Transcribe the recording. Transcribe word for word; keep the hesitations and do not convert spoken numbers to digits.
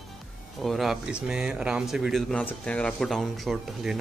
और आप इसमें आराम से वीडियोस बना सकते हैं अगर आपको डाउन शॉट लेना।